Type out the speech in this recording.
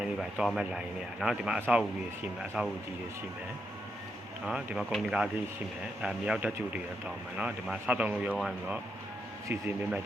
လေးပါသွားမဲ့ line နေရနော်။ဒီမှာအဆောက်အဦတွေရှိမယ်အဆောက်အဦကြီးတွေရှိမယ်နော်။ဒီမှာကုန်တင်ကားကြီးရှိမယ်။အဲမြေအောက်ဓာတ်ကြိုးတွေတော့မယ်နော်။ဒီမှာစောက်တုံးလို့ရုံးရပြီးတော့စီစဉ်ပေးမဲ့။